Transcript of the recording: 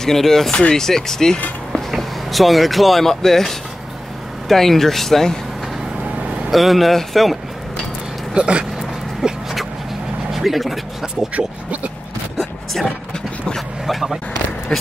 He's going to do a 360, so I'm going to climb up this dangerous thing and film it. That's for sure. It's